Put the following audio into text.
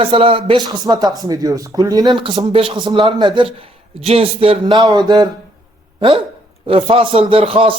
Mesela beş kısma taksim ediyoruz. Kullinin kısmı beş kısımları nedir? Cinstir, nav'dır, he? Fasıldır, has.